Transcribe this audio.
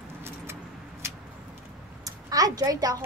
I drank that whole.